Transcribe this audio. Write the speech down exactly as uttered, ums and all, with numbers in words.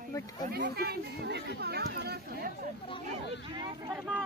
What a beautiful.